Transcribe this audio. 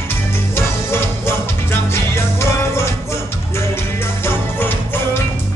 Tia, tia, quoi, quoi, quoi,